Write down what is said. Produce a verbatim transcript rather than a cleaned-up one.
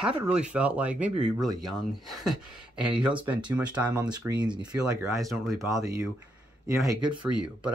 Haven't really felt like, maybe you're really young and you don't spend too much time on the screens and you feel like your eyes don't really bother you, you know, hey, good for you. But